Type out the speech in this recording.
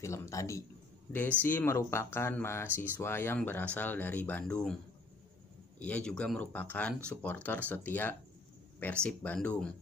Film tadi. Desi merupakan mahasiswa yang berasal dari Bandung. Ia juga merupakan suporter setia Persib Bandung.